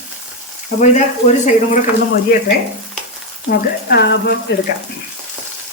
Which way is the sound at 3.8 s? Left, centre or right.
Left.